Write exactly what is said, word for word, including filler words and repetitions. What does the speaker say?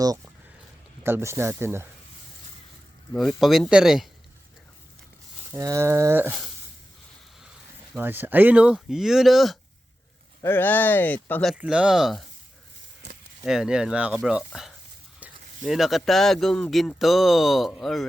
Talbos natin ah. Pa-winter eh. Kaya ayun oh, yun oh. Alright, pangatlo. Ayun, ayun mga kabro. May nakatagong ginto. Alright.